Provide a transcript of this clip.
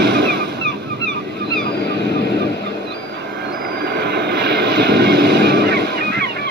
(no speech)